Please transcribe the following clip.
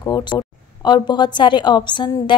Code और बहुत सारे ऑप्शन।